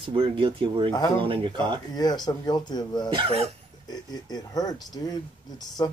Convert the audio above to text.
We're guilty of wearing cologne on your cock. Yes, I'm guilty of that, but it hurts, dude. It's something.